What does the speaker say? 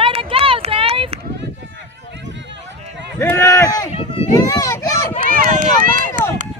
Way to go, Zave! Hit it!